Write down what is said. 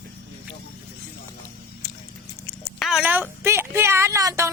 อ้าวแล้วพี่อาร์ตนอนตรง